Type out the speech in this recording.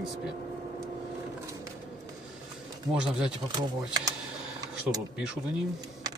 Принципе, можно взять и попробовать, что тут пишут они.